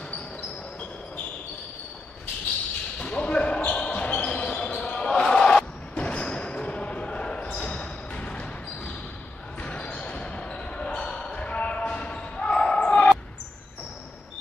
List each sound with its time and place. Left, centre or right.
3.0 s basketball bounce: left
5.9 s basketball bounce: left